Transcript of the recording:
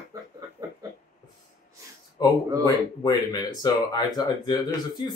Oh, wait a minute. So there's a few